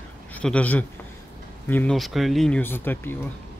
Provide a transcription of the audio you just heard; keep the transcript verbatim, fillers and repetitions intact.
Что даже немножко линию затопило.